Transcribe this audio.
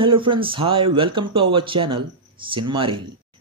Hello friends, hi, welcome to our channel Cinema Reel.